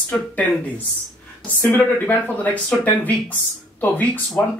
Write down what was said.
10 days. Similar to demand for the next 10 weeks. So weeks 1.